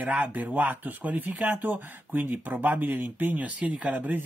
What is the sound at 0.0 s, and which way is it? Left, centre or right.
Speech, right.